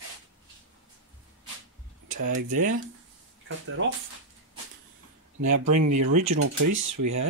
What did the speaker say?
Tag there, cut that off. Now bring the original piece we had.